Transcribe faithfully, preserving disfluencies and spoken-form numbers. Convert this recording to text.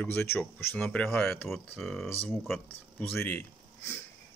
Рюкзачок, потому что напрягает вот звук от пузырей.